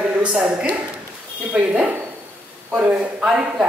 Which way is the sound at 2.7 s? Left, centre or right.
Right.